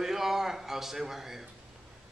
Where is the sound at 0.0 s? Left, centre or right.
Centre.